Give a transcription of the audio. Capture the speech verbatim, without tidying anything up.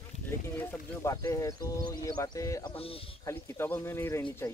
लेकिन ये सब जो बातें हैं, तो ये बातें अपन खाली किताबों में नहीं रहनी चाहिए।